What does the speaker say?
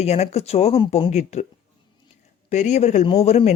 எனக்கு சோகம் பொங்கிற்று. பெரியவர்கள் மூவரும் என்